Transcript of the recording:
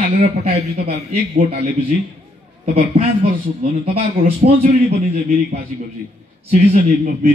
हालेर पठाएपछि, तपाईँहरूको एक भोट हालेपछि तपाईँहरू 5 वर्ष सोध्नु, तपाईँहरूको रेस्पोन्सिबिलिटी बनिन्छ मिरिकवासी भएपछि, सिटिजन अफ।